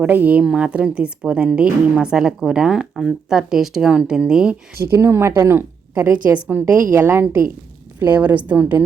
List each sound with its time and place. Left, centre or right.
0.0 s a woman's voice: right
4.8 s a woman's voice: right